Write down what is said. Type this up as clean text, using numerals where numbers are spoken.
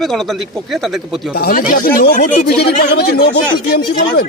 গণতান্ত্রিক প্রক্রিয়া তাদেরকে প্রতিহত। তাহলে কি আপনি no vote two বিজেপির পাশাপাশি no vote two TMC বলবেন?